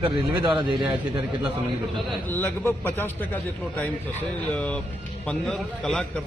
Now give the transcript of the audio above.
Railway દ્વારા જઈ રહ્યા છે ત્યારે કેટલા સમયની બચત થાય? લગભગ 50% જેટલો ટાઈમ થશે. 15 કલાક.